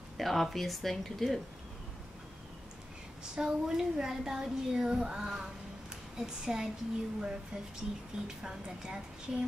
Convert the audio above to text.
The obvious thing to do. So when we read about you, it said you were 50 feet from the death chamber.